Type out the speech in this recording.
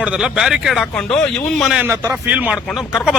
ನೋಡಿದ್ರಲ್ಲ, ಬ್ಯಾರಿಕೇಡ್ ಹಾಕೊಂಡು ಇವನ್ ಮನೆ ಅನ್ನೋ ತರ ಫೀಲ್ ಮಾಡ್ಕೊಂಡು ಕರ್ಕೊ.